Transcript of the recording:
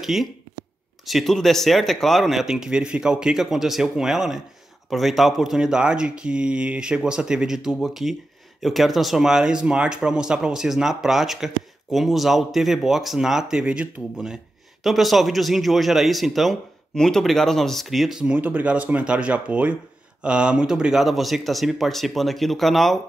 Aqui, se tudo der certo, é claro, né? Eu tenho que verificar o que que aconteceu com ela, né? Aproveitar a oportunidade que chegou essa TV de tubo aqui. Eu quero transformar ela em smart para mostrar para vocês na prática como usar o TV Box na TV de tubo, né? Então, pessoal, o videozinho de hoje era isso, então. Muito obrigado aos novos inscritos, muito obrigado aos comentários de apoio. Muito obrigado a você que está sempre participando aqui do canal.